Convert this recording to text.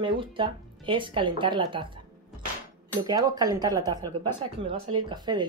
Me gusta es calentar la taza. Lo que hago es calentar la taza. Lo que pasa es que me va a salir café del